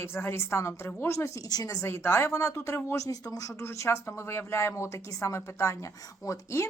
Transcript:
Взагалі станом тривожності, і чи не заїдає вона ту тривожність, тому що дуже часто ми виявляємо такі саме питання. От, і